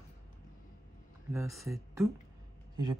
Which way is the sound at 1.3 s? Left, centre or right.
Centre.